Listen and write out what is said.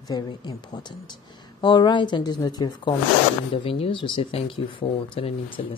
Very important. All right, and this note you have come to the end of the news. We say thank you for tuning in to listen.